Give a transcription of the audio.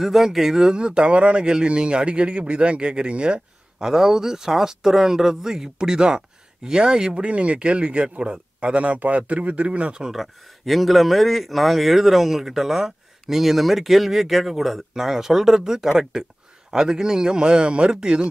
இது வந்து தவறான கேள்வி. நீங்கள் அடிக்கடிக்கு இப்படி தான் கேட்குறீங்க. அதாவது சாஸ்திரன்றது இப்படி தான், ஏன் இப்படி நீங்கள் கேள்வி கேட்கக்கூடாது? அதை நான் திருப்பி திருப்பி நான் சொல்கிறேன். எங்களை மாரி நாங்கள் எழுதுகிறவங்கக்கிட்டலாம் நீங்கள் இந்த மாரி கேள்வியே கேட்கக்கூடாது. நாங்கள் சொல்கிறது கரெக்டு, அதுக்கு நீங்கள் மறுத்து எதுவும்.